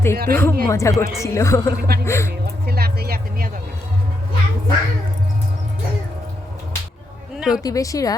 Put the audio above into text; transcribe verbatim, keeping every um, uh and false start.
একটু মজা করছিল। প্রতিবেশীরা।